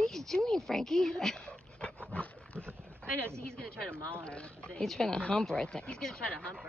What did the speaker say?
What are you doing, Frankie? I know. See, he's going to try to maul her. That's the thing. He's trying to hump her, I think. He's going to try to hump her.